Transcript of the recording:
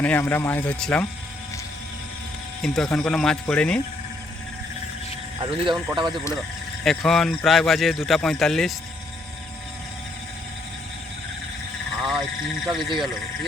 আমরা মাছ ধরছিলাম, কিন্তু এখন কোনো মাছ পড়েনি। আর রঞ্জিত, এখন কটা বাজে বলে দাও। এখন প্রায় বাজে 2:45। ভাই, 3টা বেজে গেল, ঠিক।